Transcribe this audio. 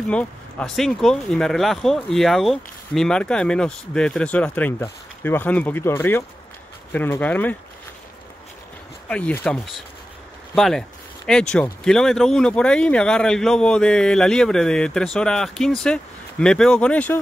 A 5 y me relajo y hago mi marca de menos de 3 horas 30. Estoy bajando un poquito el río, espero no caerme. Ahí estamos. Vale, hecho. Kilómetro 1 por ahí, me agarra el globo de la liebre de 3 horas 15, me pego con ello.